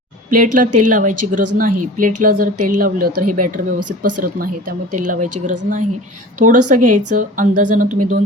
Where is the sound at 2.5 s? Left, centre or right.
Right.